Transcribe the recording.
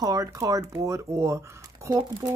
Hard cardboard or corkboard.